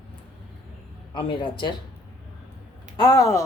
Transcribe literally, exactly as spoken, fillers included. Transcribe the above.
আমের আচার। আ।